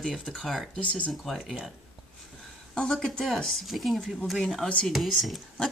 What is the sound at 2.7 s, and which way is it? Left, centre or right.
Speech, centre.